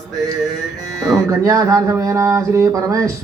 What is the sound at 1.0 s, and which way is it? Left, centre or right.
Speech, right.